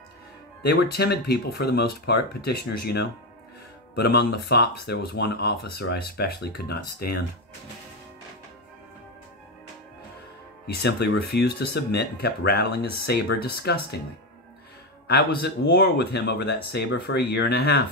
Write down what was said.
They were timid people for the most part, petitioners, you know. But among the fops there was one officer I especially could not stand. He simply refused to submit and kept rattling his saber disgustingly. I was at war with him over that saber for a year and a half.